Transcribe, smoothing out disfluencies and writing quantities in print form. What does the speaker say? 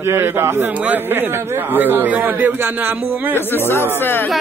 Yeah, nah. We gonna be on deck. We got to know how to move around. This is South Side.